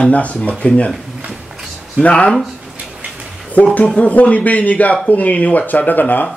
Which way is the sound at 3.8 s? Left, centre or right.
Left.